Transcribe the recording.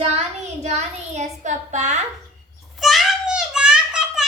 Johnny Johnny yes papa.